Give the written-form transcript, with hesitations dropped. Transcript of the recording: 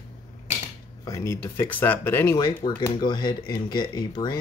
If I need to fix that. But anyway, we're going to go ahead and get a brand